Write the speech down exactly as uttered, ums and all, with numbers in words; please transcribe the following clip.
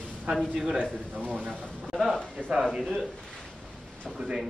半日ぐらいするともうなんかから餌あげる直前。